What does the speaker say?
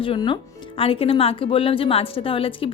জন্য। আর এখানে মাকে বললাম যে মাছটা তাহলে আজকে।